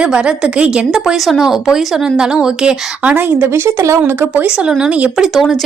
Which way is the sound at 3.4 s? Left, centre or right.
Right.